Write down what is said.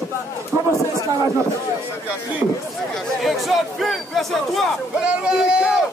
Kòmanse esklavaj nan peyi a. Egzòd 20, vèsè 3.